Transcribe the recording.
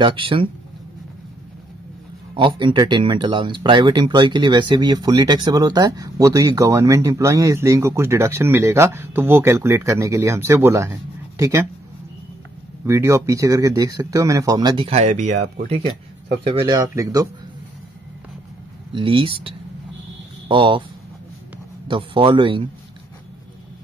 Deduction of entertainment allowance. Private employee के लिए वैसे भी ये फुल्ली टैक्सेबल होता है, वो तो ये गवर्नमेंट एम्प्लॉय है इसलिए इनको कुछ डिडक्शन मिलेगा, तो वो कैलकुलेट करने के लिए हमसे बोला है। ठीक है, वीडियो आप पीछे करके देख सकते हो, मैंने फॉर्मूला दिखाया भी है आपको। ठीक है, सबसे पहले आप लिख दो least of the following.